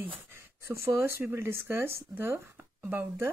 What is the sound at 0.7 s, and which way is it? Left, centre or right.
Speech, right.